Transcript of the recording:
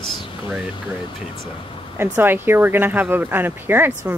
Great, great pizza. And so I hear we're going to have an appearance from